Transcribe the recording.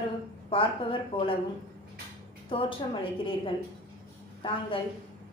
பார்ப்பவர் போலவும் தோற்றமளிக்கிறீர்கள். தாங்கள்.